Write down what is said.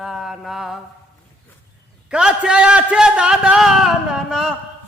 না। কাছে আছে দাদা নানা।